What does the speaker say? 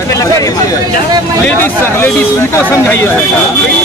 Ladies sir, ladies उनको समझाइए।